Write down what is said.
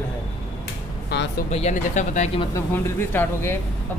है। हाँ, सो भैया ने जैसा बताया कि मतलब home delivery start हो गए। अब।